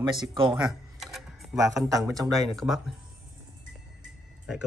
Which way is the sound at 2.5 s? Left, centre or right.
Centre.